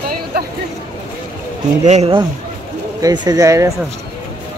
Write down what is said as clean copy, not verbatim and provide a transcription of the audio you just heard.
देख लो कैसे जाए रहे सब।